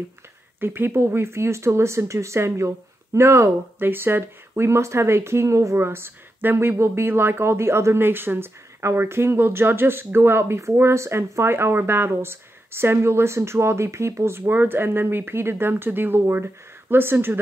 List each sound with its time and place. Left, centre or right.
0.6 s speech: right